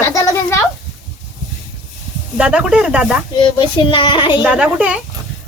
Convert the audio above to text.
दादा लगेच जाऊ. दादा कुठे आहे रे दादा? बशील नाही. दादा कुठे आहे?